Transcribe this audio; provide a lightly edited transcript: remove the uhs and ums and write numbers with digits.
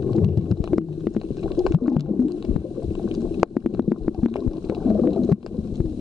(no speech)